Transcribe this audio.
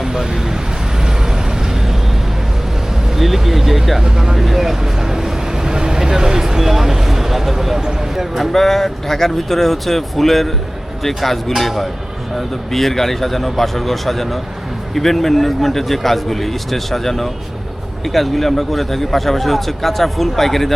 লম্বা lily. Lily কি এই যে এটা? এটারও স্মেল অনেক সুন্দর রাতের বেলা। আমরা ঢাকার ভিতরে হচ্ছে ফুলের যে কাজগুলি হয়, সাধারণত বিয়ের গাড়ি সাজানো, বাসর ঘর সাজানো, ইভেন্ট ম্যানেজমেন্টের যে কাজগুলি, স্টেজ সাজানো, এই কাজগুলি আমরা করে থাকি। পাশাপাশি হচ্ছে কাঁচা ফুল পাইকারি।